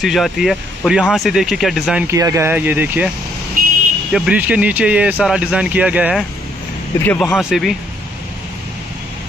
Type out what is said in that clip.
जाती है। और यहाँ से देखिए क्या डिज़ाइन किया गया है, ये देखिए ये ब्रिज के नीचे ये सारा डिज़ाइन किया गया है। देखिए वहाँ से भी।